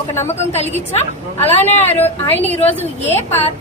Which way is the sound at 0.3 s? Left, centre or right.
Left.